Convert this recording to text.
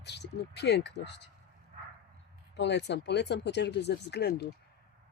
No piękność. Polecam, polecam chociażby ze względu.